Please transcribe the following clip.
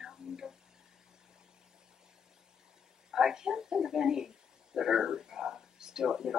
And I can't think of any that are still, you know.